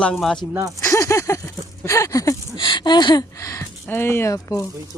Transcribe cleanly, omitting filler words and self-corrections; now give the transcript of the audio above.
Lang maasim na. Ay, apo.